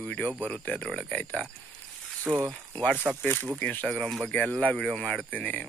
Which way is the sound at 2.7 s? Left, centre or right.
Centre.